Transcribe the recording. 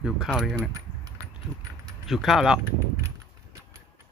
หิวข้าวหรือยังเนี่ย หิวข้าวแล้ว